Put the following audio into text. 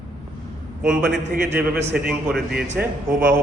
Company থেকে যেভাবে setting করে দিয়েছে হুবাহু।